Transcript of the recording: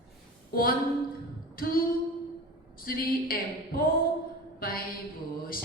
1, 2, 3 and 4, 5,